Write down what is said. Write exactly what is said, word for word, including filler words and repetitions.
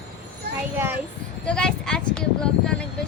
Hi guys. তো guys, আজকে ব্লগটা অনেক বেশি।